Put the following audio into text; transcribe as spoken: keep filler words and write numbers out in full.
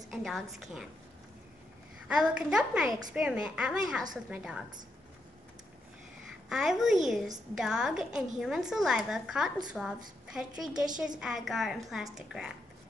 And dogs can't. I will conduct my experiment at my house with my dogs. I will use dog and human saliva, cotton swabs, petri dishes, agar, and plastic wrap.